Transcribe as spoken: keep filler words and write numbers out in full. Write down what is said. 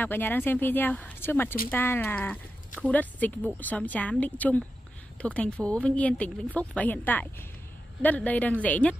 Chào cả nhà đang xem video. Trước mặt chúng ta là khu đất dịch vụ xóm Trám Định Trung thuộc thành phố Vĩnh Yên, tỉnh Vĩnh Phúc, và hiện tại đất ở đây đang rẻ nhất.